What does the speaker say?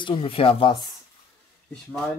Ungefähr, was ich meine.